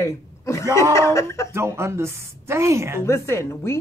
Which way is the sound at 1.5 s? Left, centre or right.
Right.